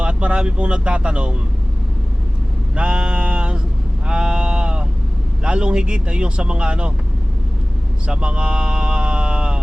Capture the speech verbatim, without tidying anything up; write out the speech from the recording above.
At marami pong nagtatanong na ah, lalong higit ay yung sa mga ano, sa mga.